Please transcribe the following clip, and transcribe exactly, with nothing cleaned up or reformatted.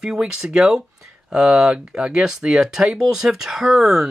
Few weeks ago. Uh, I guess the uh, tables have turned.